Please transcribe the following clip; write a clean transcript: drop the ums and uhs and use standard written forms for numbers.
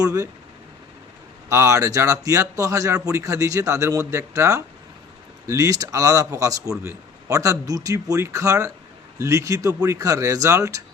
করবে, আর যারা 73,000 পরীক্ষা দিয়েছে তাদের মধ্যে একটা লিস্ট আলাদা প্রকাশ করবে। অর্থাৎ দুটি পরীক্ষার লিখিত পরীক্ষার রেজাল্ট।